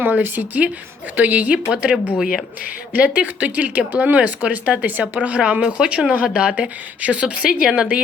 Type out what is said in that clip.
Всі ті, хто її потребує. Для тих, хто тільки планує скористатися програмою, хочу нагадати, що субсидія надає.